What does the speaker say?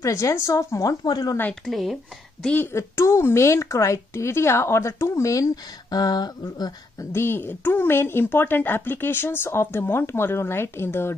Presence of Montmorillonite clay, the two main criteria or the two main important applications of the Montmorillonite in the